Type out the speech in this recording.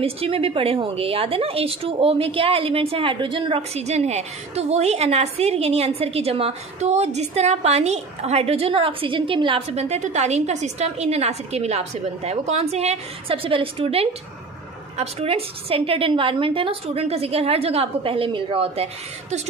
Chemistry में भी पढ़े होंगे, याद है ना, H2O में क्या एलिमेंट्स हैं, हाइड्रोजन और ऑक्सीजन है, तो वही अनासिर यानी आंसर की जमा। तो जिस तरह पानी हाइड्रोजन और ऑक्सीजन के मिलाप से बनता है, तो तालीम का सिस्टम इन अनासिर के मिलाप से बनता है। वो कौन से हैं? सबसे पहले स्टूडेंट। अब student centred environment है ना, स्टूडेंट का जिक्र हर जगह आपको पहले मिल रहा होता है। तो।